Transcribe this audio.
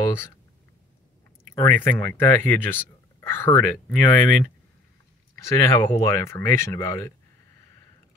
Or anything like that. He had just heard it. You know what I mean? So he didn't have a whole lot of information about it.